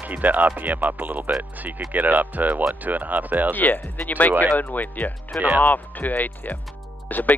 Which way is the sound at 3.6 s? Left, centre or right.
Left.